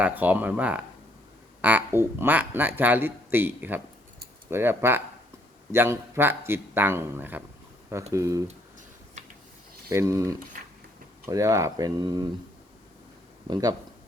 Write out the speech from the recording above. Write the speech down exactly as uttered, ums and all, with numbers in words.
ขอมมันว่า อาอุมะนะชาลิติครับ เรียกพระ ยังพระจิตตังนะครับ ก็คือ เป็น เขาเรียกว่าเป็น เหมือนกับ